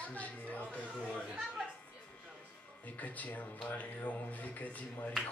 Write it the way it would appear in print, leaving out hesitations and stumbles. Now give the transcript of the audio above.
Алкоголь, никотин, валиум, викодин, марихуана.